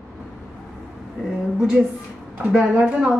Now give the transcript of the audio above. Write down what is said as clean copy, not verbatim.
Bu cins biberlerden aldım.